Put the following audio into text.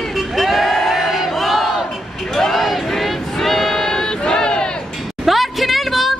Elvan örgütsüzlük. Berkin Elvan.